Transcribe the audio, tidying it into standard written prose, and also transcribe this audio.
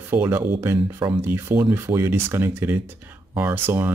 Folder open from the phone before you disconnected it, or so on.